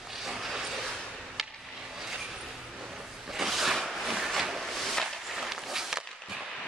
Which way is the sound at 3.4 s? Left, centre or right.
Centre.